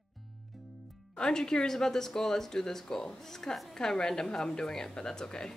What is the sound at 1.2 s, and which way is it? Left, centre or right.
A woman's voice, centre.